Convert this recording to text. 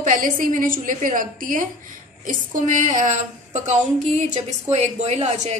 पहले से ही मैंने चूल्हे पे रख दी है। इसको मैं पकाऊंगी जब इसको एक बॉईल आ जाएगा।